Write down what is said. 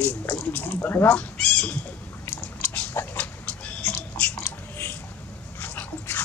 Ano?